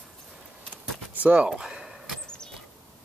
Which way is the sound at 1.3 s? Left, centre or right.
Centre.